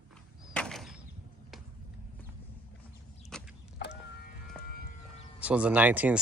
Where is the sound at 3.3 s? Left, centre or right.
Centre.